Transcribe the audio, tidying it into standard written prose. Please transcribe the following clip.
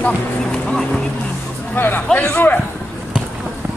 Allora, 2.